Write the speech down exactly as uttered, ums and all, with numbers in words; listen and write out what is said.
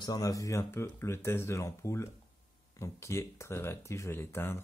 Ça, on a vu un peu le test de l'ampoule, donc qui est très réactif, je vais l'éteindre.